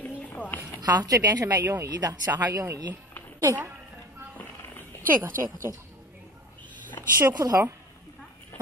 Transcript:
好，这边是卖游泳衣的，小孩游泳衣。这个是裤头。